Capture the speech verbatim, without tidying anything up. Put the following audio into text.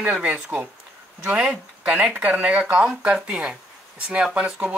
Veins को जो है कनेक्ट करने का काम करती हैं, इसलिए अपन इसको।